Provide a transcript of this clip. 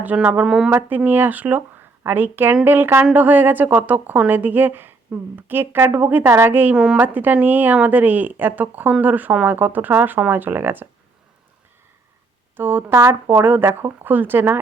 জন্য আবার মোমবাতি নিয়ে আসলো। আর এই ক্যান্ডেল কাণ্ড হয়ে গেছে কতক্ষণ, এদিকে কেক কাটবো কি তার আগে এই মোমবাতিটা নিয়েই আমাদের এই এতক্ষণ ধরে সময়, কতটা সময় চলে গেছে। তো তারপরেও দেখো খুলছে না।